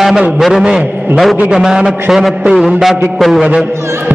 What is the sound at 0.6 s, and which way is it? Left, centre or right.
A man's voice, centre.